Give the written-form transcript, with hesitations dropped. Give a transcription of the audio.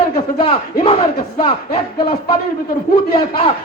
কাছে যা, ইমামের কাছে যা, এক গ্লাস পানির ভিতর ফু দিয়া খা।